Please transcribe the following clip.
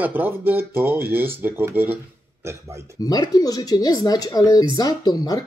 Naprawdę to jest dekoder Techmite. Marki możecie nie znać, ale za to marka